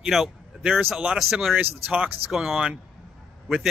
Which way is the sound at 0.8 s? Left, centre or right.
Right.